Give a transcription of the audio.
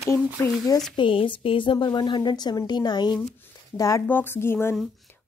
In previous page, page number 179, that box given.